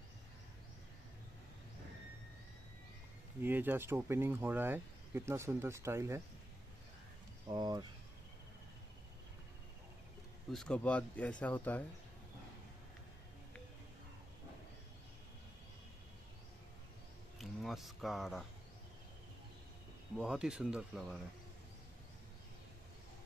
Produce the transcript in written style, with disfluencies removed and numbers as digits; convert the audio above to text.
ये just opening हो रहा है, कितना सुंदर स्टाइल है। और उसके बाद ऐसा होता है। मस्कारा बहुत ही सुंदर फ्लावर है।